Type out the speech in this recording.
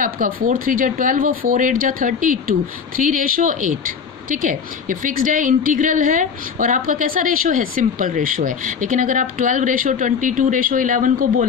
आपका 4 3 जा 12 और 4 8 जा 32, 3:8, ठीक है। ये फिक्स्ड है, इंटीग्रल है और आपका कैसा रेशो है, सिंपल रेशो है। लेकिन अगर आप 12 ratio 22 ratio 11 को बोलें।